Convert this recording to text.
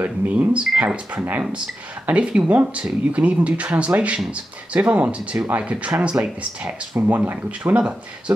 Means, how it's pronounced, and if you want to, you can even do translations. So if I wanted to, I could translate this text from one language to another. So